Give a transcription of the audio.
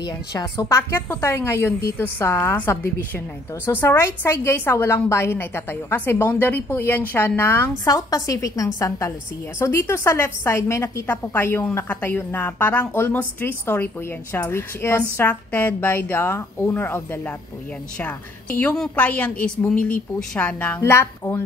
Yan siya. So, paakyat po tayo ngayon dito sa subdivision na ito. So, sa right side guys, walang bahay na itatayo kasi boundary po yan siya ng South Pacific ng Santa Lucia. So, dito sa left side, may nakita po kayong nakatayo na parang almost 3-story po yan siya, which is constructed by the owner of the lot po yan siya. Yung client is bumili po siya ng lot only.